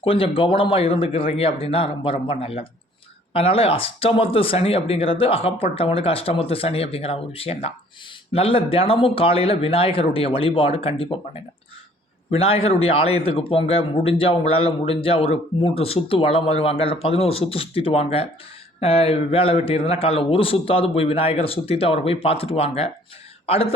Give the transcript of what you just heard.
கொஞ்சம் கவனமாக இருந்துக்கிறீங்க அப்படின்னா ரொம்ப ரொம்ப நல்லது. அதனால் அஷ்டமத்து சனி அப்படிங்கிறது அகப்பட்டவனுக்கு அஷ்டமத்து சனி அப்படிங்கிற ஒரு விஷயந்தான். நல்ல தினமும் காலையில் விநாயகருடைய வழிபாடு கண்டிப்பாக பண்ணுங்கள். விநாயகருடைய ஆலயத்துக்கு போங்க. முடிஞ்சால் உங்களால் முடிஞ்சால் ஒரு 3 சுற்று வலம் வருவாங்க, இல்லை 11 சுற்று சுற்றிட்டு வாங்க. வேலை வெட்டி இருந்ததுன்னா காலைல ஒரு சுற்றாவது போய் விநாயகரை சுற்றிட்டு அவரை போய் பார்த்துட்டு வாங்க. அடுத்த.